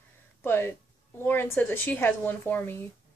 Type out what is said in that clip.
But Lauren said that she has one for me.